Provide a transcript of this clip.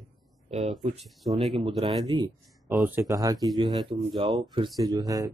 कुछ सोने की मुद्राएं दी और उससे कहा कि जो है तुम जाओ फिर से जो है।